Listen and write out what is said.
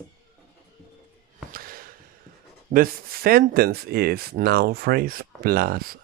The sentence is noun phrase plus